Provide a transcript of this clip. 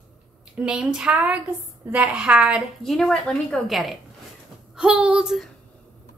Name tags that had, you know what, let me go get it. Hold.